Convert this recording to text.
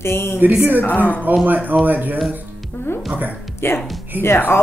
Things. Did he do that thing, All That Jazz? Mm-hmm. Okay. Yeah. Yeah, All